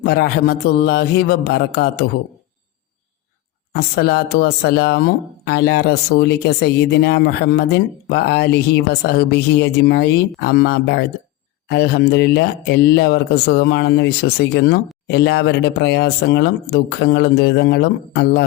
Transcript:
വറഹമത്തുള്ളാഹി വബറകാതുഹു. അസ്സലാത്തു വസ്സലാമു അലാ റസൂലിക സയ്യിദിന മുഹമ്മദിൻ വ ആലിഹി വസഹ്ബിഹി അജ്മഈൻ. അമ്മാ ബഅദ്. അൽഹംദുലില്ലാ, എല്ലാവർക്കും സുഖമാണെന്ന് വിശ്വസിക്കുന്നു. എല്ലാവരുടെ പ്രയാസങ്ങളും ദുഃഖങ്ങളും ദുരിതങ്ങളും അള്ളാഹു.